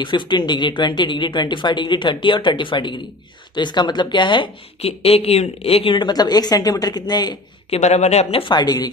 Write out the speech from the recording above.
15 degree, 20 degree, 25 degree, 30 और 35 degree. तो इसका मतलब क्या है कि एक यूनिट मतलब 1 सेंटीमीटर कितने के बराबर है अपने 5 डिग्री।